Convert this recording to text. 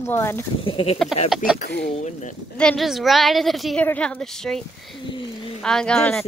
One. That'd be cool, wouldn't it? Then just riding a deer down the street. I'm gonna.